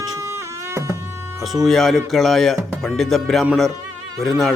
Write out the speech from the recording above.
അസൂയാലുക്കളായ പണ്ഡിതബ്രാഹ്മണർ ഒരു നാൾ